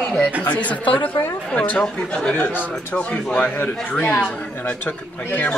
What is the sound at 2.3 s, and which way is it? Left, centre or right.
Speech, left.